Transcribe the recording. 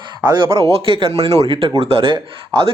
அதுக்கப்புறம் ஓகே கண்மணின்னு ஒரு ஹிட்டை கொடுத்தாரு.